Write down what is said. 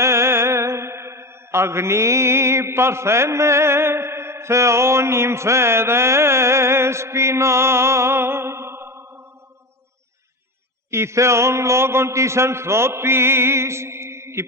Αγνή Παρθένε, Θεόν νυμφαί Δέσποινα. Η Θεόν λόγον της ανθρώπης, τη